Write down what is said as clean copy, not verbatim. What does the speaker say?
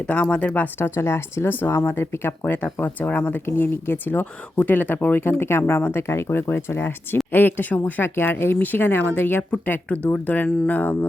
তো আমাদের বাসটাও চলে আসছিল, সো আমাদের পিক আপ করে তারপর হচ্ছে ওরা আমাদেরকে নিয়ে গিয়েছিল হোটেলে। তারপর ওইখান থেকে আমরা আমাদের গাড়ি করে করে চলে আসছি। এই একটা সমস্যা কি। আর এই মিশিগানে আমাদের এয়ারপোর্টটা একটু দূর, ধরেন।